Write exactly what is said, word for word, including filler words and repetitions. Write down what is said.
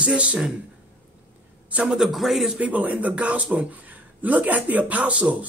Some of the greatest people in the gospel. Look at the apostles.